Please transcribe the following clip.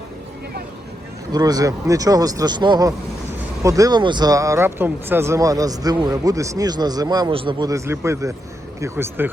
Друзі, нічого страшного. Подивимося, а раптом ця зима нас здивує. Буде сніжна зима, можна буде зліпити якихось тих.